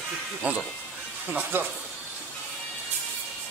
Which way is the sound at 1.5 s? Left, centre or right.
Right.